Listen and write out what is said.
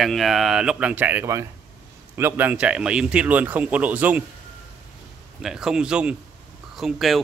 Lốc đang chạy đấy các bác. Lốc đang chạy mà im thít luôn, không có độ rung. Đấy, không rung, không kêu.